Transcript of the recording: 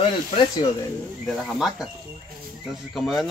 El precio de las hamacas. Entonces, como yo no